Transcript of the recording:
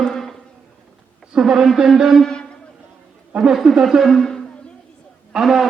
Superintendent উপস্থিত আছেন আমার।